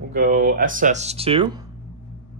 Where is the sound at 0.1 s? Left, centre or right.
Right.